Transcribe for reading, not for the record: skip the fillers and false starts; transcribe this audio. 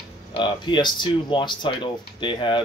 PS2 launch title, they had